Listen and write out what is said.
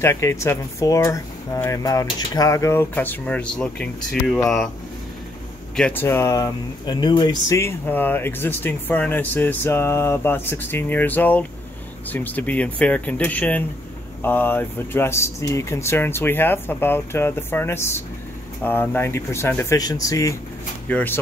Tech 874. I am out in Chicago. Customers looking to get a new AC. Existing furnace is about 16 years old. Seems to be in fair condition. I've addressed the concerns we have about the furnace. 90% efficiency. Your